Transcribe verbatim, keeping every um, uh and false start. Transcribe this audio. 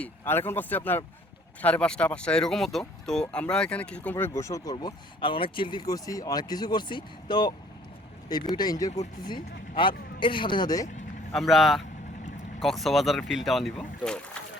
আর এখন বাজছে আপনার সাড়ে পাঁচটা, পাঁচটা এরকম হতো। তো আমরা এখানে কিছুক্ষণ পরে গোসল করব। আর অনেক চিলটিল করছি, অনেক কিছু করছি। তো এই ভিউটা এনজয় করতেছি। আর এর সাথে সাথে আমরা কক্সবাজারের ফিলটাও নিব। তো।